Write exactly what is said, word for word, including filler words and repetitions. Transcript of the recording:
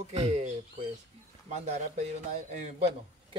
Que pues mandar a pedir una, eh, bueno, que